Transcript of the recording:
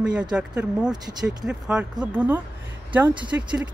Mayacaktır. Mor çiçekli farklı bunu Can Çiçekçilik.